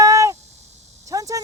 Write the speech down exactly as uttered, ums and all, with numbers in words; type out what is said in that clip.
천천히.